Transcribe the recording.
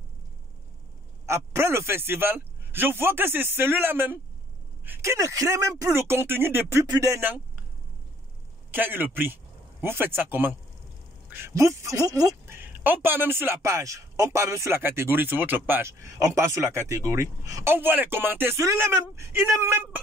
Après le festival, je vois que c'est celui-là même qui ne crée même plus de contenu depuis plus d'un an qui a eu le prix. Vous faites ça comment? On part même sur la page. On part même sur la catégorie, sur votre page. On part sur la catégorie. On voit les commentaires. Celui-là même, il n'est même pas.